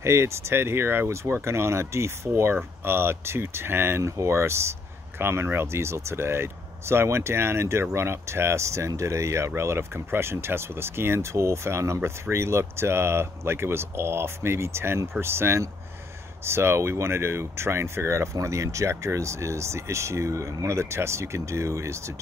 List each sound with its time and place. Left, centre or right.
0.0 s speech: right